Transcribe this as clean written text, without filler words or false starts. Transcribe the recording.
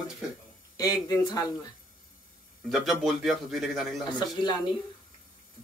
एक दिन साल में। जब जब बोलती है आप सब्जी लेके जाने के लिए, सब्जी लानी है।